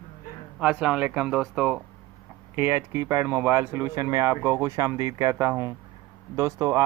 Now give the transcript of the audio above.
अस्सलाम वालेकुम दोस्तों, AH keypad mobile solution में आपको खुश आमदीद कहता हूँ। दोस्तों।